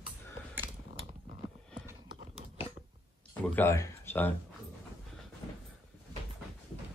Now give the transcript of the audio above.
We'll go. So.